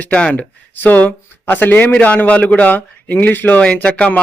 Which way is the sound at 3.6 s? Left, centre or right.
Left.